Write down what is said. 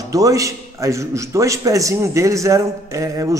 Os dois pezinhos deles eram os